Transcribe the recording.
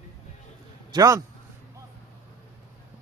Can.